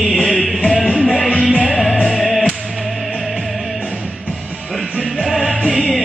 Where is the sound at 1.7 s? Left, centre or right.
Centre.